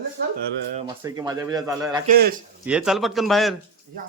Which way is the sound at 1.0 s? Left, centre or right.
Centre.